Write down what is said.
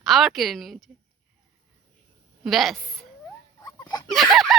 আবার কেড়ে নিয়েছে। ব্যাস।